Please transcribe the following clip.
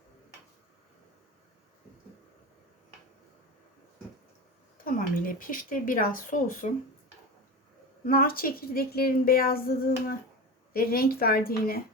Tamamıyla pişti. Biraz soğusun. Nar çekirdeklerin beyazladığını ve renk verdiğini.